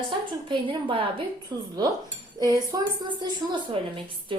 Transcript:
Çünkü peynirim bayağı bir tuzlu. Sonrasında size şunu da söylemek istiyorum.